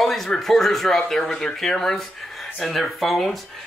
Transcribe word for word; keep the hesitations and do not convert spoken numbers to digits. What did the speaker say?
All these reporters are out there with their cameras and their phones.